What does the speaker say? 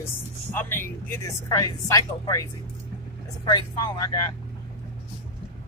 I mean, it is crazy, psycho crazy. It's a crazy phone I got.